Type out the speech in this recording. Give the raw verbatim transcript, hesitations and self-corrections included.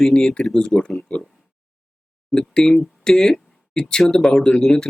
নিয়ে ত্রিভুজ গঠন করো। তিনটে ইচ্ছে মতো বাহুর দৈর্ঘ্য নিয়ে।